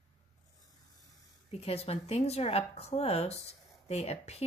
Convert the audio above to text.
Because when things are up close, they appear.